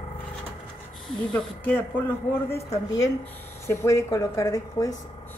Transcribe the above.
Y lo que queda por los bordes también se puede colocar después.